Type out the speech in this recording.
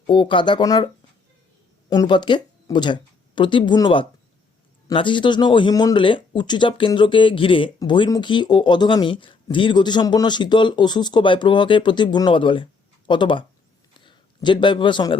ও কাদাকণার অনুপাতকে বোঝায়। প্রতীপ ঘূর্ণবাত নাতিশীতোষ্ণ ও হিমমণ্ডলে উচ্চচাপ কেন্দ্রকে ঘিরে বহির্মুখী ও অধোগামী ধীর গতিসম্পন্ন শীতল ও শুষ্ক বায়ুপ্রবাহকে প্রতীপ ঘূর্ণবাত বলে। অথবা জেট বায়ুপ্রবাহের সংজ্ঞা।